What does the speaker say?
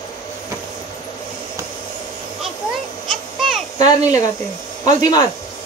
पैर नहीं लगाते, पलथी मार।